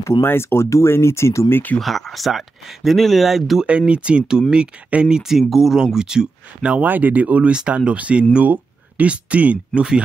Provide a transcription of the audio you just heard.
Compromise or do anything to make you sad. They no dey like do anything to make anything go wrong with you. Na why they dey always stand up say no, this thing no fit.